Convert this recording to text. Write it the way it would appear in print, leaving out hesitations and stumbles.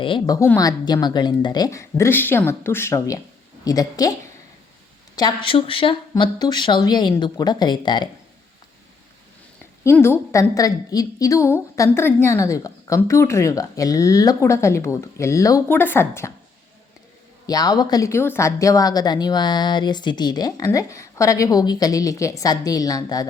ಬಹುಮಾಧ್ಯಮಗಳೆಂದರೆ ದೃಶ್ಯ ಮತ್ತು ಶ್ರವ್ಯ. ಇದಕ್ಕೆ ಚಾಕ್ಷುಷ ಮತ್ತು ಶ್ರವ್ಯ ಎಂದು ಕೂಡ ಕರೀತಾರೆ. ಇದು ತಂತ್ರಜ್ಞಾನದ ಯುಗ, ಕಂಪ್ಯೂಟರ್ ಯುಗ. ಎಲ್ಲ ಕೂಡ ಕಲಿಬೋದು, ಎಲ್ಲವೂ ಕೂಡ ಸಾಧ್ಯ. ಯಾವ ಕಲಿಕೆಯೂ ಸಾಧ್ಯವಾಗದ ಅನಿವಾರ್ಯ ಸ್ಥಿತಿ ಇದೆ. ಅಂದರೆ ಹೊರಗೆ ಹೋಗಿ ಕಲೀಲಿಕ್ಕೆ ಸಾಧ್ಯ ಇಲ್ಲ ಅಂತ.